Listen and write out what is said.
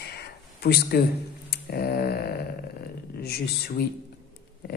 Puisque je suis.